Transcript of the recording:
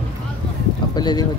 Ah, pues le dijo.